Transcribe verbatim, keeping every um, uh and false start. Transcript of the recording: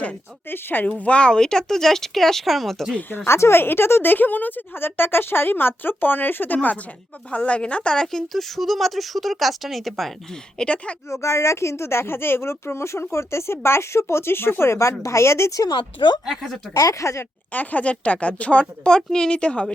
Sari, wow, এটা তো just crush খাওয়ার মতো। আচ্ছা ভাই, এটা তো দেখে মনে হচ্ছে হাজার টাকার শাড়ি মাত্র পনেরোশোতে পাচ্ছেন। ভাল লাগে না, তারা কিন্তু শুধুমাত্র সুতোর কাজটা নিতে পারেন। এটা থাক, ব্লগাররা কিন্তু দেখা যায় এগুলো প্রমোশন করতেছে বাইশশো পঁচিশশো করে, বাট ভাইয়া দিচ্ছে মাত্র এক হাজার টাকা। এক হাজার এক হাজার টাকা। ঝটপট নিয়ে নিতে হবে।